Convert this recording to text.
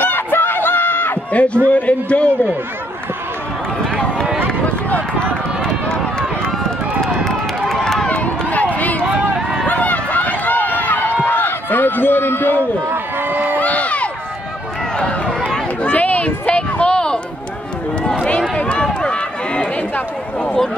Edgewood and Dover. Edgewood and Dover. James, take off. James, take off. James got pulled.